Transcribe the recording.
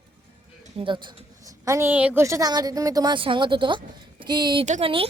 जातो. आणि एक गोष्ट सांगायची होती, मी तुम्हाला सांगत होतो की इथं कनी.